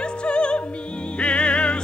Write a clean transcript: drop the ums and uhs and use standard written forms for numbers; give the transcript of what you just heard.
To me. Here's